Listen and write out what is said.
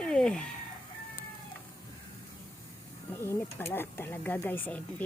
Eh. Mainit pala talaga, guys. Eh.